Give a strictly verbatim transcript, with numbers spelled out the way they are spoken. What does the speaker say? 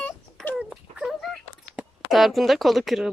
Sarp'ın da kolu kırıldı.